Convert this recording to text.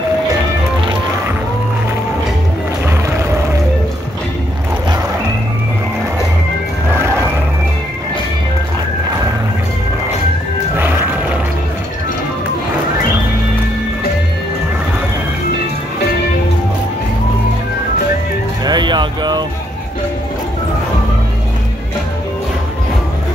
There y'all go.